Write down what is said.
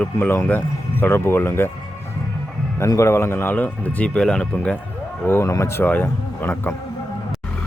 விருப்பமுள்ளவங்க தொடர்பு கொள்ளுங்க. நன்கொடை வழங்கினாலும் இந்த ஜிபேயில் அனுப்புங்க. ஓ நமச்சிவாய. வணக்கம்.